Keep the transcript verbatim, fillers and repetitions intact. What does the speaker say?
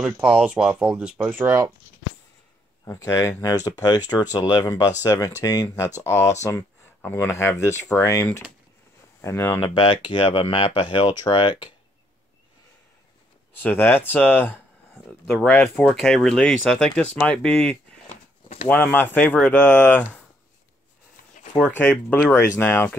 Let me pause while I fold this poster out. Okay, there's the poster. It's eleven by seventeen. That's awesome. I'm gonna have this framed. And then on the back you have a map of Helltrack. So that's uh, the Rad four K release. I think this might be one of my favorite uh, four K Blu-rays now.